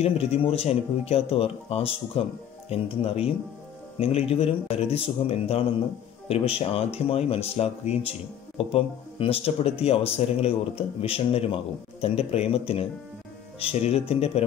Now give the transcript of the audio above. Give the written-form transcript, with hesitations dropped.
രതിമൂർച്ച അനുഭവിക്കാത്തവർ ആ സുഖം എന്തെന്നറിയും. നിങ്ങൾ ഇരുവരും രതിസുഖം എന്താണെന്ന് ഒരുപക്ഷെ ആദ്യമായി മനസ്സിലാക്കുകയും ചെയ്യും. ഒപ്പം നഷ്ടപ്പെടുത്തിയ അവസരങ്ങളെ ഓർത്ത് വിഷണ്ണരുമാകും. തന്റെ പ്രേമത്തിന് ശരീരത്തിന്റെ.